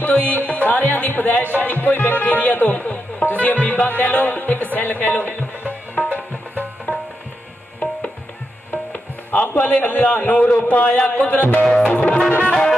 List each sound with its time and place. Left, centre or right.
0.0 s music: left
8.9 s music: left
9.6 s a sound: left
10.6 s music: left
11.6 s music: centre
12.0 s music: left